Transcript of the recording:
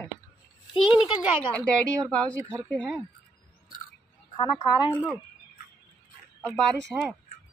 ठीक निकल जाएगा। डैडी और बाबूजी घर पे हैं, खाना खा रहे हैं लोग और बारिश है।